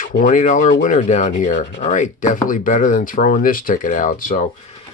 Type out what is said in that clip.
$20 winner down here. All right, definitely better than throwing this ticket out. So